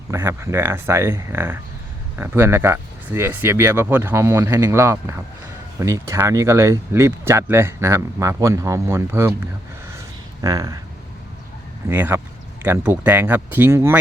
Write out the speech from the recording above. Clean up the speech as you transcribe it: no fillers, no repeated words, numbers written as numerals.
นะครับ โดยอาศัย เพื่อนแล้วก็เสียเบียร์มาพ่นฮอร์โมนให้หนึ่งรอบนะครับ วันนี้เช้านี้ก็เลยรีบจัดเลยนะครับ มาพ่นฮอร์โมนเพิ่มนะครับ นี่ครับการปลูกแตงครับทิ้งไม่